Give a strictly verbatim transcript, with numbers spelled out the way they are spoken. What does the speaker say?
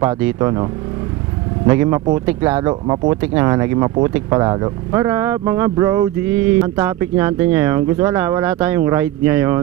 Dito, no. Naging maputik lalo, maputik na nga, naging maputik pa lalo. Para mga brody, ang topic natin ngayon, gusto wala, wala tayong ride ngayon.